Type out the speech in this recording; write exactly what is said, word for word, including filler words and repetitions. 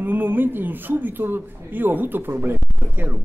In un momento, in subito, io ho avuto problemi perché ero